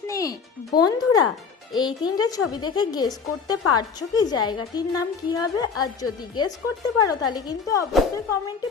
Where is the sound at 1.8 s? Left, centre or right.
Centre.